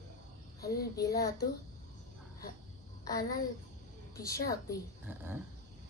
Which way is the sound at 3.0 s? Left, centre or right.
Centre.